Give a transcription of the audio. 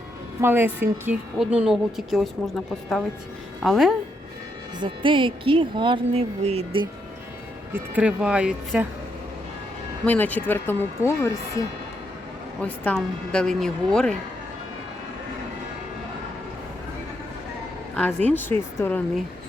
Малесенькі, одну ногу тільки ось можна поставити. Але зате які гарні види відкриваються. Ми на четвертому поверсі, ось там вдалині гори. А з іншої сторони.